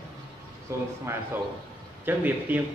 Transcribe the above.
0ស្មើ0អញ្ចឹងវាផ្ទៀង។